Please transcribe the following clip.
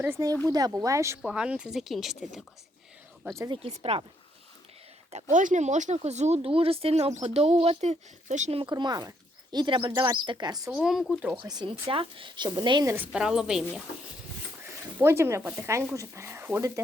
З нею буде, а буває, що погано це закінчиться для кози. Оце такі справи. Також не можна козу дуже сильно обгодовувати сочними кормами. Їй треба давати таке соломку, трохи сінця, щоб у неї не розпирало вим'я. Потім вже потихеньку вже переходити.